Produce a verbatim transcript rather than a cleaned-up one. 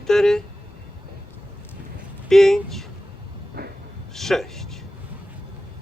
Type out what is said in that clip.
Cztery, pięć, sześć.